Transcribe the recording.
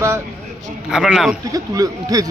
আপনার নাম? থেকে তুলে উঠেছি।